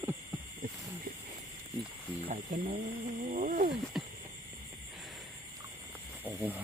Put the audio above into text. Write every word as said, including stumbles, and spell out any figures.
ขายกันนะ โอ้โห